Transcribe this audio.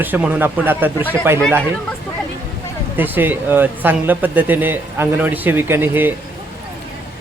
म्हणून आपण आता दृश्य पाहिलेलं आहे. अतिशय चांगल्या पद्धतीने अंगणवाडी सेविकांनी हे.